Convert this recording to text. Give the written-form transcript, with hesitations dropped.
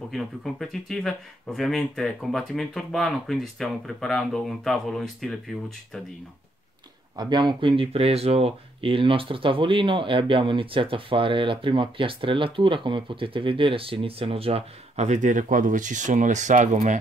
Pochino più competitive, ovviamente combattimento urbano, quindi stiamo preparando un tavolo in stile più cittadino. Abbiamo quindi preso il nostro tavolino e abbiamo iniziato a fare la prima piastrellatura. Come potete vedere, si iniziano già a vedere qua dove ci sono le sagome.